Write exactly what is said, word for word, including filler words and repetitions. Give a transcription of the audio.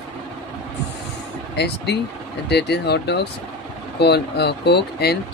S D, that is hot dogs, called, uh, Coke and